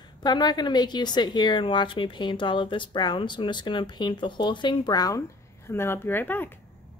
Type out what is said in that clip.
But I'm not going to make you sit here and watch me paint all of this brown, so I'm just going to paint the whole thing brown, and then I'll be right back.